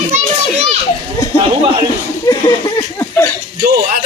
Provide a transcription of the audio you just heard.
જો આ.